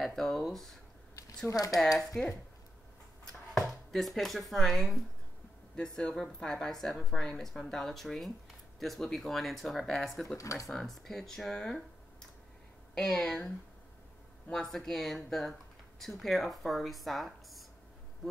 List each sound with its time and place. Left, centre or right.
0.0 s speech: centre
1.5 s speech: left
2.1 s a woman's voice: centre
3.5 s speech: centre
5.8 s a woman's voice: centre
10.2 s speech: left
10.7 s a woman's voice: centre
14.5 s speech: centre